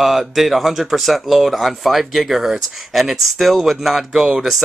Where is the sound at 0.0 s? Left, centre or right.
Centre.